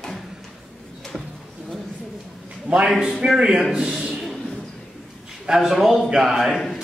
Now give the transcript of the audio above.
My experience as an old guy.